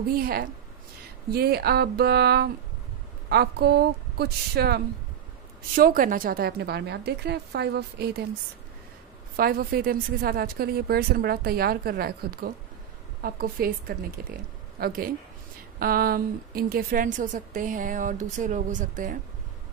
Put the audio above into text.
भी है, ये अब आपको कुछ शो करना चाहता है अपने बारे में। आप देख रहे हैं five of athemes, five of athemes के साथ आजकल ये पर्सन बड़ा तैयार कर रहा है खुद को आपको फेस करने के लिए। ओके, इनके फ्रेंड्स हो सकते हैं और दूसरे लोग हो सकते हैं।